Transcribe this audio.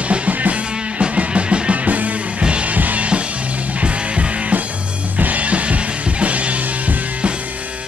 (no speech)